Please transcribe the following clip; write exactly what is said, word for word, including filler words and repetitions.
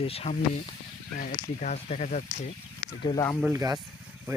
সামনে একটি গাছ দেখা যাচ্ছে, এটা হলো আমরুল গাছ। ওই।